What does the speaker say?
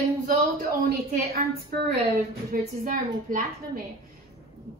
Nous autres, on était un petit peu, je vais utiliser un mot plate, là, mais